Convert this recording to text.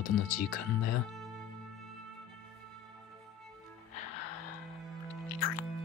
の時間だよ。